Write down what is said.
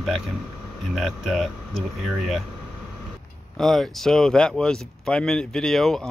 Back in that little area. All right, so that was a 5-minute video.